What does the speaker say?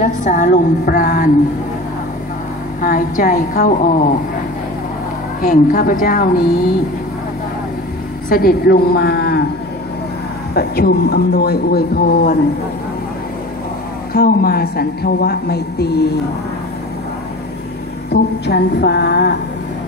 รักษาลมปราณ หายใจเข้าออก แห่งข้าพเจ้านี้ เสด็จลงมา ประชุมอำนวยอวยพร เข้ามาสันทวไมตรี ทุกชั้นฟ้า